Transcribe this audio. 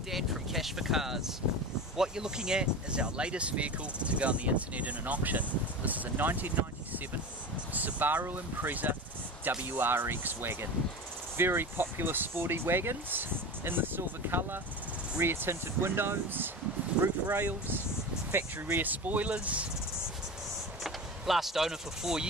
Dan from Cash for Cars. What you're looking at is our latest vehicle to go on the internet in an auction. This is a 1997 Subaru Impreza WRX wagon. Very popular sporty wagons in the silver colour, rear tinted windows, roof rails, factory rear spoilers. Last owner for 4 years.